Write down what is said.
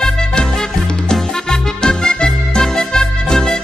(no speech)